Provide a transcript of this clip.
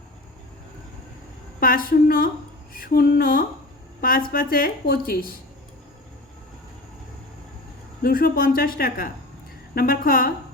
5 0 0 5 5-এ 25, 250 টাকা। নাম্বার খ।